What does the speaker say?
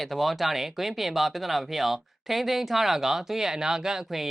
သဘောထားနဲ့ကွင်းပြင်ပပြဿနာမဖြစ်အောင်ထိန်းသိမ်းထားတာကသူ့ရဲ့အနာဂတ်အခွင့်အ